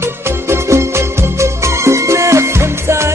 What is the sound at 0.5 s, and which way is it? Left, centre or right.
Music, right.